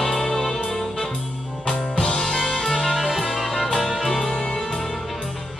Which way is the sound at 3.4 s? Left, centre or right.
Centre.